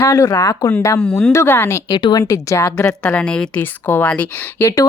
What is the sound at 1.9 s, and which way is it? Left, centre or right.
Speech, left.